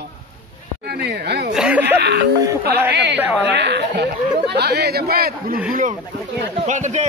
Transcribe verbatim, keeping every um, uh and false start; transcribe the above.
Nih, ayo. Malah ketek malah. Ayo cepat. Gulung-gulung. Bak.